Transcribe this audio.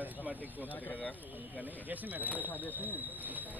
మట్టి ఎక్కువ ఉంటుంది కదా, అందుకని.